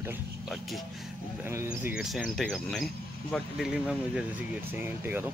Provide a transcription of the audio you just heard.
बाकी emergency gate से entry करना है, बाकी दिल्ली में इमरजेंसी गेट से ही एंट्री करो।